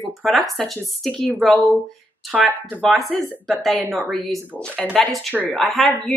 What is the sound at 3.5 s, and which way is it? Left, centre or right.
Speech, centre.